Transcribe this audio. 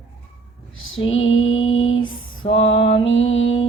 Shri Swami.